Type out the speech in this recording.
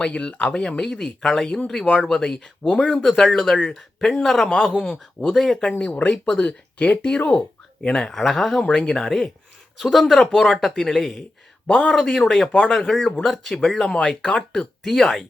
அவயமெய்தி களையின்றி வாழ்வதை உமிழ்ந்து தள்ளுதல் பெண்ணறமாகும் உதய கண்ணி உரைப்பது கேட்டீரோ என அழகாக முழங்கினாரே. சுதந்திர போராட்டத்தினிலே பாரதியினுடைய பாடல்கள் உணர்ச்சி வெள்ளமாய் காட்டு தீயாய்.